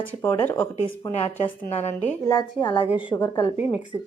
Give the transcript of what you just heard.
Powder 1 tea spoon add చేస్తున్నానండి. ఇలాచి అలాగే sugar కలిపి మిక్సీ.